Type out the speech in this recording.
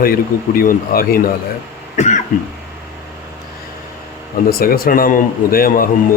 இருக்கக்கூடியவன் ஆகையினால அந்த சகஸ்ரநாமம் உதயமாகும்.